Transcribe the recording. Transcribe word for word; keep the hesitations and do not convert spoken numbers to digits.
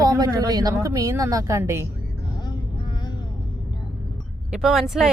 പോകാൻ പറ്റൂലേ, നമുക്ക് മീൻ നന്നാക്കാണ്ടേ. ഇപ്പൊ മനസ്സിലായി.